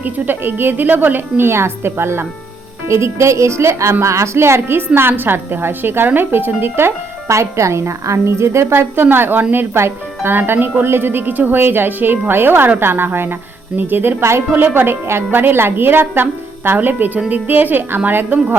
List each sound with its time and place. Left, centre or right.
0.0 s speech: right
14.5 s speech: right